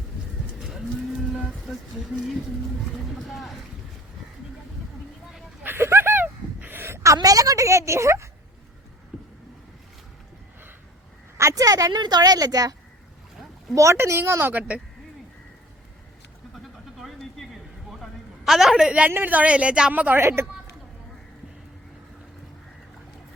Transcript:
അമ്മേനെ കൊണ്ട് കയറ്റി. അച്ഛാ, രണ്ടുപേരും തുഴയല്ലേ അച്ഛാ? ബോട്ട് നീങ്ങോ നോക്കട്ടെ. അതാണ്, രണ്ടുപേരും തുഴയല്ലേ അച്ഛാ? അമ്മ തുഴയിട്ട്.